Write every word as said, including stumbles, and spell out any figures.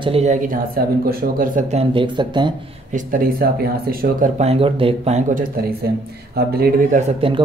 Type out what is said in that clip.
चली जाएगी, जहाँ से आप इनको शो कर सकते हैं, देख सकते हैं। इस तरीके से आप यहाँ से शो कर पाएंगे और देख पाएंगे कुछ इस तरीके से। आप डिलीट भी कर सकते हैं इनको।